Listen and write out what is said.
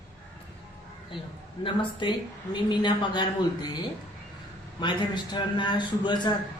Hello, नमस्ते. मी मीना पगार बोलते. माझ्या मिस्टरांना शुगरचा.